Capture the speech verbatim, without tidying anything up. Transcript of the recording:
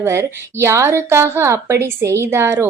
யாருக்காக அப்படி செய்தாரோ.